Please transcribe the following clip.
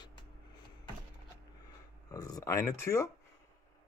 Das ist eine Tür.